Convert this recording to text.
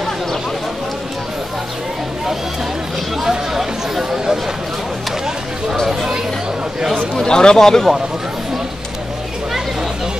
Araba abi bu araba.